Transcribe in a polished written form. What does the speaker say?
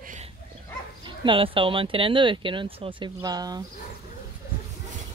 No, la stavo mantenendo perché non so se va.